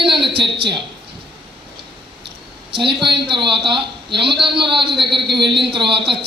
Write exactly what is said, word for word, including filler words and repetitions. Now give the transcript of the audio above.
చర్చ. చనిపోయిన తర్వాత యమధర్మరాజు దగ్గరికి వెళ్ళిన తర్వాత.